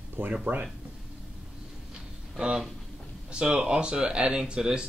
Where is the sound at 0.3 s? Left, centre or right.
Right.